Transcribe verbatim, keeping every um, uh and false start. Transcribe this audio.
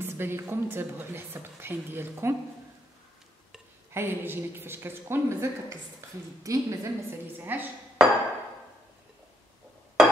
بالنسبة لكم انتبهوا على حسب الطحين ديالكم. هاهي العجينة كيفاش كتكون، مازال كتلصق في اليدين، مازال ما ساليتهاش.